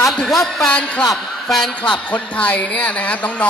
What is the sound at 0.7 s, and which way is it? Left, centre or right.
Speech, centre.